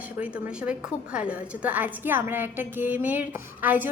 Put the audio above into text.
আশা করি তোমরা সবাই খুব ভালো আছো। তো আজকে আমরা একটা গেমের আয়োজন।